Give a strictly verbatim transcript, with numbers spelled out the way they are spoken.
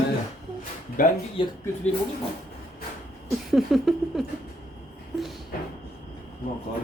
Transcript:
Ben yakıp götüreyim, olur mu? Ulan.